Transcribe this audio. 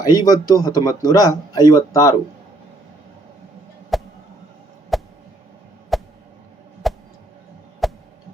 50, 1956.